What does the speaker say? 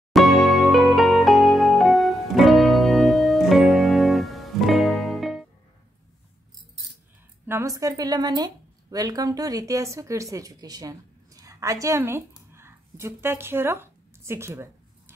ନମସ୍କାର ପିଲାମାନେ, welcome to Ritiasu Kids Education. ଆଜି ଆମେ ଯୁକ୍ତାକ୍ଷର ଶିଖିବା।